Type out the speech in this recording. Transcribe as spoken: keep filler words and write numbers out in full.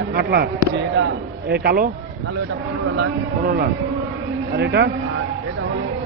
আট লাখ। জি, এটা এই কালো? কালো এটা পনেরো লাখ। পনেরো লাখ। আর এটা? আর এটা হলো।